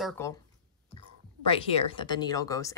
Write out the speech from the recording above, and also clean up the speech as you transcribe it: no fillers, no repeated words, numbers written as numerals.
Circle right here that the needle goes